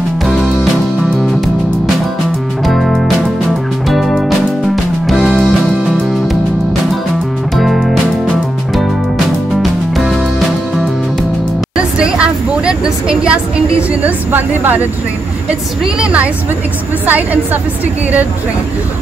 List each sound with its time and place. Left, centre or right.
2.6 s music: centre
7.5 s music: centre
9.6 s music: centre
11.7 s a sound: centre
14.3 s speech: right
16.0 s a woman's voice: right